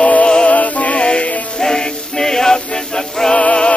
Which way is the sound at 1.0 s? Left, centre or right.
Left.